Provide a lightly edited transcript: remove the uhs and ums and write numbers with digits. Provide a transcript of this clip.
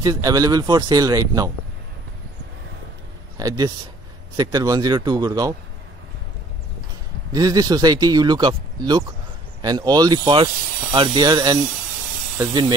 Is available for sale right now at this Sector 102 Gurgaon. This is the society you look, and all the parks are there and has been made.